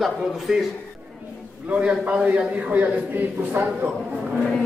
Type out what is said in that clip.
A producir. Gloria al Padre y al Hijo y al Espíritu Santo.